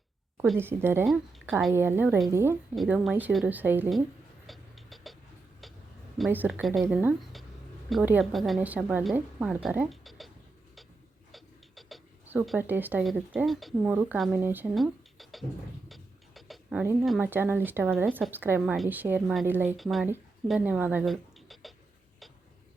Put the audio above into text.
ಕುದಿಸಿದರೆ ಕಾಯಿ ಹಾಲು ರೆಡಿ. ಇದು ಮೈಸೂರು ಶೈಲಿ. ಮೈಸೂರು ಕಡೆ ಇದನ್ನು ಗೌರಿ ಹಬ್ಬ, ಗಣೇಶ ಹಬ್ಬದಲ್ಲಿ ಮಾಡ್ತಾರೆ. ಸೂಪರ್ ಟೇಸ್ಟಾಗಿರುತ್ತೆ ಮೂರು ಕಾಂಬಿನೇಷನ್ನು. ನೋಡಿ, ನಮ್ಮ ಚಾನಲ್ ಇಷ್ಟವಾದರೆ ಸಬ್ಸ್ಕ್ರೈಬ್ ಮಾಡಿ, ಶೇರ್ ಮಾಡಿ, ಲೈಕ್ ಮಾಡಿ. ಧನ್ಯವಾದಗಳು.